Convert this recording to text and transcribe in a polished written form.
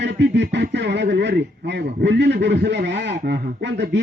ದೀಪ ಹಚ್ಚ ಒಳಗ ನೋಡ್ರಿ. ಹೌದು. ಹುಲ್ಲಿನ ಗುಡಿಸಲದ. ಒಂದು.